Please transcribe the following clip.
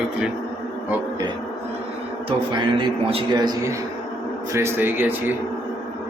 Okay, તો finally પહોંચી ગયા છીએ, ફ્રેશ થઈ ગયા છીએ.